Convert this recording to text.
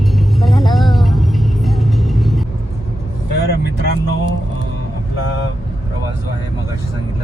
बरं झालं. तर मित्रांनो, आपला प्रवास जो आहे मगाशी सांगितलं.